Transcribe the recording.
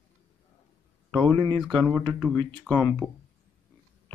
Toluene is converted to which compound?